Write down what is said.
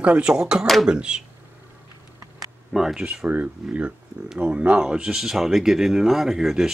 It's all carbons. All right, just for your own knowledge, this is how they get in and out of here. This